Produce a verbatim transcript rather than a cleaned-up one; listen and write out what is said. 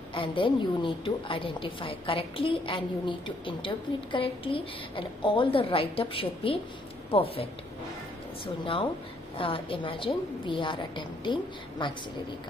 And then you need to identify correctly and you need to interpret correctly, and all the write-up should be perfect. So now uh, imagine we are attempting maxillary.